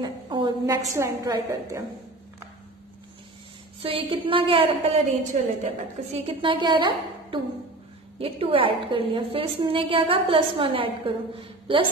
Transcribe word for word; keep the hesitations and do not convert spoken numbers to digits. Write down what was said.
और next line try करते हैं। सो, ये कितना क्या आ रहा है, पहले अरेंज कर लेते हैं बात को। ये कितना क्या आ रहा है, टू, ये टू ऐड कर लिया। फिर इसने क्या कहा, plus one add करो, प्लस।